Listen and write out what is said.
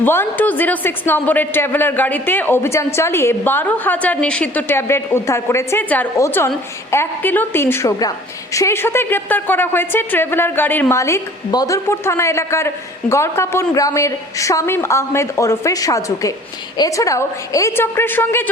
1206 নম্বরের ট্রাভেলার গাড়িতে অভিযান চালিয়ে 12,000 নিষিদ্ধ ট্যাবলেট উদ্ধার করেছে, যার ওজন 1 কিলো 300 গ্রাম। সেই সাথে গ্রেপ্তার করা হয়েছে ট্রাভেলার গাড়ির মালিক বদরপুর থানা এলাকার গড়কাপন গ্রামের শামীম আহমেদ ওরফে সাজুকে। এছাড়াও এই চক্রের সঙ্গে